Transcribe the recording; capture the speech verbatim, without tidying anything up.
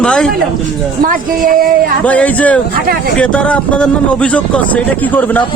ভাই ভাই এই যে ক্রেতারা আপনাদের নামে অভিযোগ করছে, এটা কি করবেন আপনি?